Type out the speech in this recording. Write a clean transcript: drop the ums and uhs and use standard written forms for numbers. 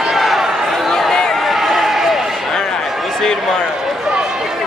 All right, we'll see you tomorrow.